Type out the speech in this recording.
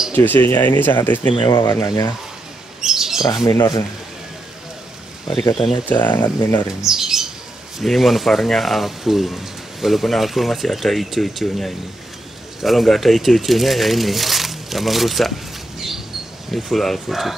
Jose-nya ini sangat istimewa warnanya, terah minor. Varigatanya sangat minor ini. Ini monvarnya albo ini. Walaupun albo masih ada hijau-hijaunya ini. Kalau nggak ada hijau-hijaunya ya ini gampang rusak. Ini full albo juga.